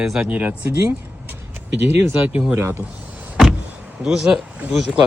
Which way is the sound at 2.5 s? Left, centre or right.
Right.